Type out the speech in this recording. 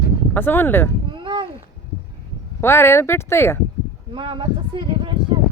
असं म्हणलं. मग. वाऱ्यानं पेटतंय का? मामाचं सेलिब्रेशन.